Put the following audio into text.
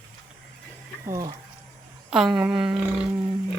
Oh. Ang